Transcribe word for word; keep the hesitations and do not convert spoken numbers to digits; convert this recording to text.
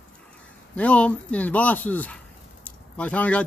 They all in the boxes, by the time I got